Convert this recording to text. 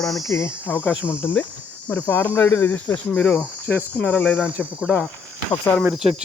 అవకాశం ఉంటుంది. మరి farmer ID registration మీరు చేసుకున్నారా లేదా అని చెప్పి కూడా ఒకసారి మీరు చెక్.